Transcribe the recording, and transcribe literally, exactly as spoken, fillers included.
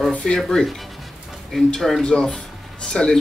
A fair break in terms of selling.